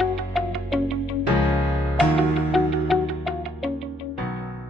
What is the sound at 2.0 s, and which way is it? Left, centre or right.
Music, centre.